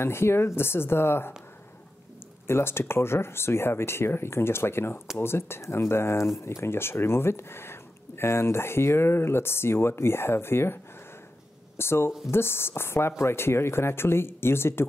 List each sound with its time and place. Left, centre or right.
0.0 s speech: left
2.4 s speech: left
11.8 s speech: left